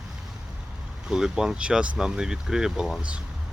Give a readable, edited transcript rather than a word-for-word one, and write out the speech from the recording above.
Коли банк час нам не відкриє балансу.